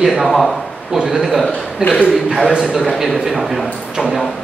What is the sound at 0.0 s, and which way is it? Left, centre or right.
Speech, centre.